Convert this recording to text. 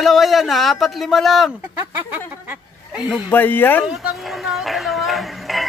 Dalawa yan ha, apat lima lang. Ano ba yan? Utang muna ako dalawa.